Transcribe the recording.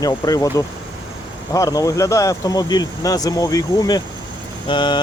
Приводу. Гарно виглядає автомобіль на зимовій гумі.